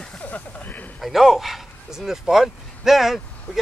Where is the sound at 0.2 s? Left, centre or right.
Left.